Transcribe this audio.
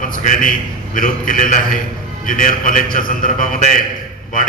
सगळ्यांनी विरोध केलेला आहे. ज्युनियर कॉलेजच्या संदर्भामध्ये.